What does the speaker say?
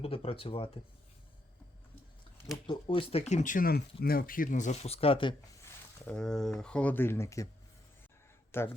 Буде працювати. Тобто ось таким чином необхідно запускати холодильники. Так.